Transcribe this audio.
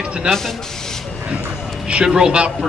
To nothing. Should roll out pretty.